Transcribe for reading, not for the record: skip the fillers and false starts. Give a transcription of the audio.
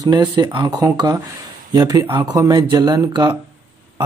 से आँखों का या फिर आँखों में जलन का।